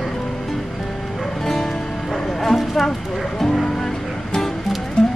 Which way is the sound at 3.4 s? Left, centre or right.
Centre.